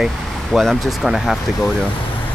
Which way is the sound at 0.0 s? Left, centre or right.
Centre.